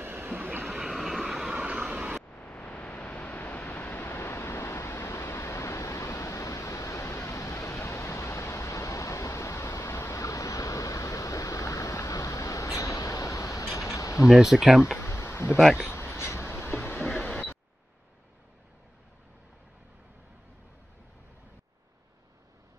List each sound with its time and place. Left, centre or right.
0.0 s vehicle: right
0.7 s vehicle: centre
1.7 s vehicle: centre
2.3 s a sound: left
14.2 s speech: centre
15.0 s a sound: left
17.2 s vehicle: left